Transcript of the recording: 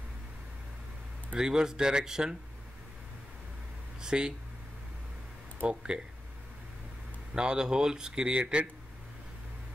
Reverse direction. See, okay, now the holes created.